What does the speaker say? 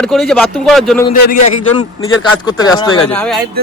করেছি বাথরুম করার জন্য, কিন্তু এদিকে এক একজন নিজের কাজ করতে ব্যস্ত হয়ে গেছে।